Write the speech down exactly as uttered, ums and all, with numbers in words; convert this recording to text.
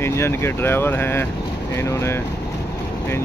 Engine के driver हैं, इन्होंने।